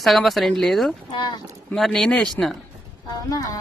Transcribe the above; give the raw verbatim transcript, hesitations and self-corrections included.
సగం బస్తా నిండి లేదు, మరి నేనే వేసిన. అవునా?